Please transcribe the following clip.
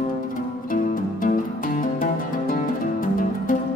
(no speech)